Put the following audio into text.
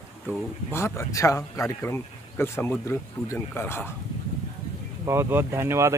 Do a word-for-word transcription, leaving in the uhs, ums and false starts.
तो बहुत अच्छा कार्यक्रम कल समुद्र पूजन का रहा। बहुत बहुत धन्यवाद।